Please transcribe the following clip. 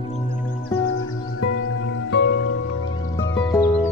(no speech)